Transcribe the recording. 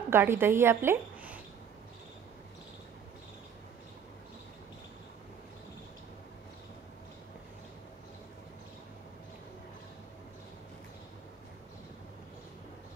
गाढी दही आपले.